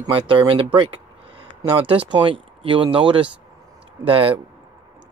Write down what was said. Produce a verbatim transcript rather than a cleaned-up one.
My third minute break. Now at this point, you will notice that.